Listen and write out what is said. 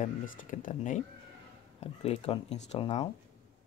I mistaken the name. I'll click on install now.